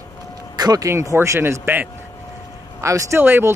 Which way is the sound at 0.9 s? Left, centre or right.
Right.